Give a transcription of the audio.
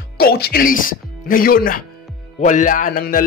Coach Elise, ngayon wala nang.